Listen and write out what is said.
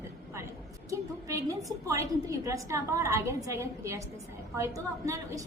পারে। কিন্তু প্রেগনেন্সির পরে কিন্তু ইউটেরাসটা আবার আগের জায়গায় ফিরে আসতে চায়। হয়তো আপনার ওই